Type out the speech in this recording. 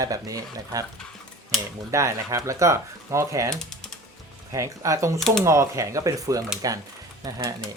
แบบนี้นะครับ นี่หมุนได้นะครับ แล้วก็งอแขน ตรงช่วงงอแขนก็เป็นเฟืองเหมือนกันนะฮะนี่